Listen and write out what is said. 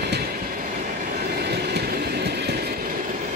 (no speech)